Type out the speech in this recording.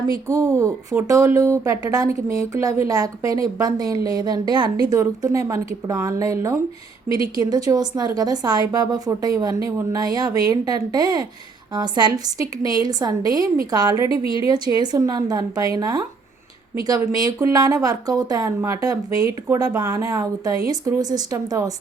మీకు ఫోటోలు పెట్టడానికి మేకులు అవి లేకపోయినా ఇబ్బంది ఏం లేదండి, అన్నీ దొరుకుతున్నాయి మనకి ఇప్పుడు ఆన్లైన్లో. మీరు కింద చూస్తున్నారు కదా సాయిబాబా ఫోటో ఇవన్నీ ఉన్నాయి. అవి ఏంటంటే self stick nails అండి. మీకు ఆల్రెడీ వీడియో చేసున్నాను దానిపైన. మీకు అవి మేకుల్లానే వర్క్ అవుతాయి అన్నమాట. వెయిట్ కూడా బాగానే ఆగుతాయి, స్క్రూ సిస్టమ్తో వస్తాయి.